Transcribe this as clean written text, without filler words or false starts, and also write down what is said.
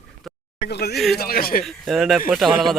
পোস্টটা ভালো কথা।